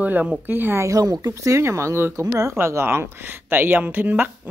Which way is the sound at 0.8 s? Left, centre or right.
Right.